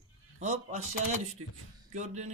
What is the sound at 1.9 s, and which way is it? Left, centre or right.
Speech, centre.